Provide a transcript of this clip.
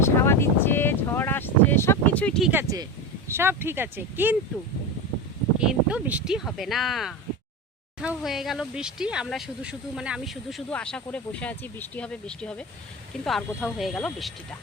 হাওয়া দিচ্ছে, ঝড় আসছে, সব কিছুই ঠিক আছে, সব ঠিক আছে, কিন্তু কিন্তু বৃষ্টি হবে না। কোথাও হয়ে গেল বৃষ্টি। আমরা শুধু শুধু, মানে আমি শুধু শুধু আশা করে বসে আছি বৃষ্টি হবে বৃষ্টি হবে, কিন্তু আর কোথাও হয়ে গেল বৃষ্টিটা।